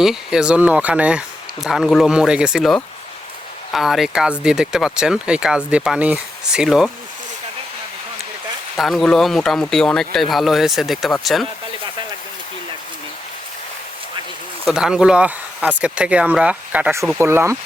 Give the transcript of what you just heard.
এজন্য ওখানে ধানগুলো মরে গেছিল। আর এই কাজ দিয়ে দেখতে পাচ্ছেন, এই কাজ দিয়ে পানি ছিল। ধানগুলো মোটামুটি অনেকটাই ভালো হয়েছে, দেখতে পাচ্ছেন। তো ধানগুলো আজকের থেকে আমরা কাটা শুরু করলাম।